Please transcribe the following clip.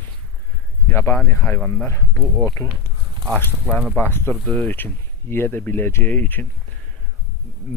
Yabani hayvanlar bu otu açlıklarını bastırdığı için, yiyebileceği için.